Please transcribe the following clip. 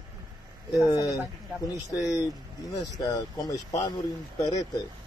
Cu niște din astea, comeșpanuri în perete.